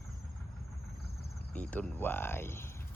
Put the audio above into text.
นี่ต้นหวาย